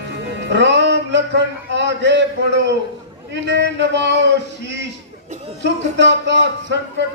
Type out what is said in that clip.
राम लखन आगे बढ़ो, इन्हें नवाओ शीश, सुखदाता संकट।